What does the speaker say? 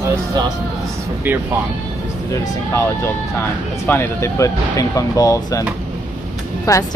Oh, this is awesome because this is for beer pong. I used to do this in college all the time. It's funny that they put ping pong balls and plastic.